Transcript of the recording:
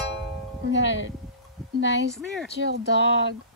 We got a nice chill dog.